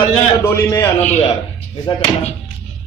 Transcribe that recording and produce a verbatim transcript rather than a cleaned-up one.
डोली में आना तो यार, ऐसा करना।